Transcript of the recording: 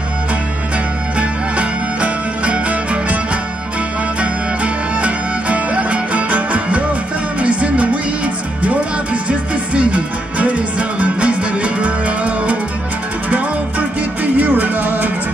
Your family's in the weeds, your life is just a seed. Pretty something, please let it grow. Don't forget that you were loved.